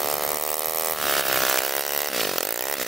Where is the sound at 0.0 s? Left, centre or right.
Centre.